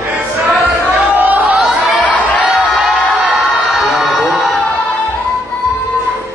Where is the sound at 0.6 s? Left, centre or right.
Right.